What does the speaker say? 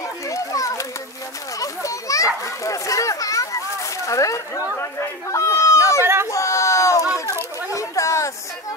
¿Qué será? A ver. No, pará. ¡Wow! ¡De comiditas!